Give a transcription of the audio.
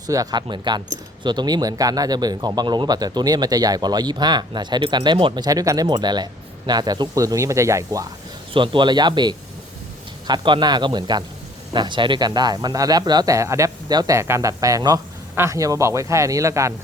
เสื้อคลัตช์เหมือนกัน ส่วนตรงนี้เหมือนกันน่าจะเหมือนของบังลงหรือเปล่าแต่ตัวนี้มันจะใหญ่กว่า 125นะใช้ด้วยกันได้หมดมันใช้ด้วยกันได้หมดแหละนะแต่ลูกปืนตรงนี้มันจะใหญ่กว่า ส่วนตัวระยะเบรก คลัตช์ก้อนหน้าก็เหมือนกันนะใช้ด้วยกันได้มัน adapt แล้วแต่ adapt แล้วแต่การดัดแปลงเนาะอ่ะอย่ามาบอกไว้แค่นี้แล้วกัน